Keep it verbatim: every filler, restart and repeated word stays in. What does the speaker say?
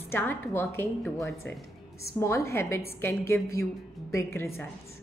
Start working towards it. Small habits can give you big results.